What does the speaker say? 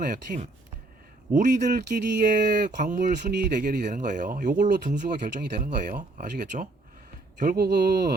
팀. 우리들끼리의 광물 순위 대결이 되는 거예요. 요걸로 등수가 결정이 되는 거예요. 아시겠죠? 결국은.